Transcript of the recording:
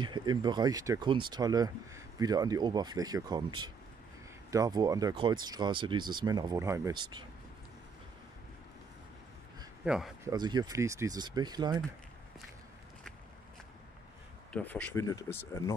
Im Bereich der Kunsthalle wieder an die Oberfläche kommt. Da, wo an der Kreuzstraße dieses Männerwohnheim ist. Ja, also hier fließt dieses Bächlein. Da verschwindet es erneut.